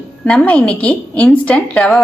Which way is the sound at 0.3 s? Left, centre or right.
Centre.